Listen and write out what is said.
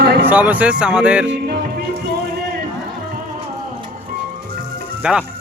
সর্বশেষ আমাদের দাঁড়া।